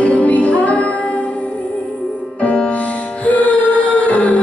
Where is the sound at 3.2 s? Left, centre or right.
Left.